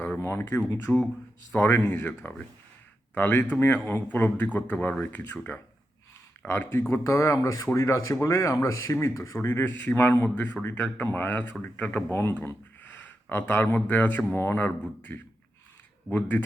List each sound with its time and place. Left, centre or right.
0.2 s speech: left
0.9 s speech: centre
1.5 s speech: left
3.2 s speech: left
9.5 s speech: left
10.2 s speech: left
16.0 s speech: left